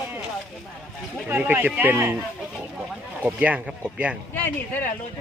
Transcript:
อันนี้ก็จะเป็น กบย่างครับกบย่าง ย่านี่ใช่เหรอรถ